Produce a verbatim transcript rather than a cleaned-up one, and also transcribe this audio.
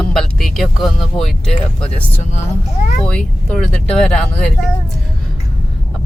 അമ്പലത്തേക്കൊക്കെ ഒന്ന് പോയിട്ട്, അപ്പോൾ ജസ്റ്റ് ഒന്ന് പോയി തൊഴുതിട്ട് വരാമെന്ന് കരുതി.